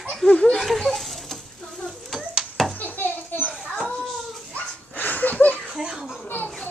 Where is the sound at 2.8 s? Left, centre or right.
Left.